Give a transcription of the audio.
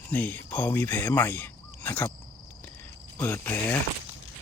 นี่พอมีแผลใหม่นะครับ เปิดแผล